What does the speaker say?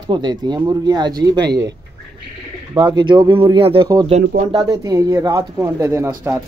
को देती हैं मुर्गियाँ, अजीब हैं ये। बाकी जो भी मुर्गियाँ देखो दिन को अंडा देती हैं, ये रात को अंडे देना स्टार्ट।